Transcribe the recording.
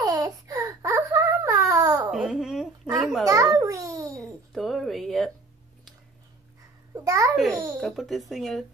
A homo. Mm-hmm. Nemo. Dory. Dory, yep. Dory. Here, go put this in your.